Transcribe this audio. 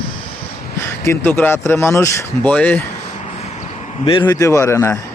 কিন্তু রাত্রে মানুষ ভয়ে বের হইতে পারে না।